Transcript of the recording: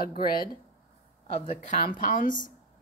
A grid of the compounds.